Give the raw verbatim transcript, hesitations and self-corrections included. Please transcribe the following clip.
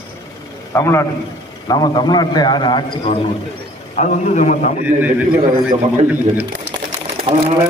தமிழ்நாட்டில் நம்ம தமிழ்நாட்டில் யார் ஆட்சிக்கு வரணும், அது வந்து நம்ம தமிழ் வெற்றி பெற வைத்த மக்கள் நீங்கள். அதனால.